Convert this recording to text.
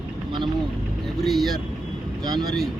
మనము every year జనవరి.